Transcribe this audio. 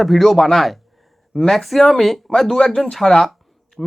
Video বানায়, ম্যাক্সিমামই মানে দু একজন ছাড়া।